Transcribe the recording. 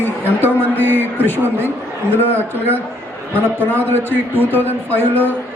ఎంతోమంది కృషి ఉంది ఇందులో. యాక్చువల్గా మన పునాదులు వచ్చి 2005లో.